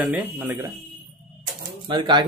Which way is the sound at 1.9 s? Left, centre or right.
Right.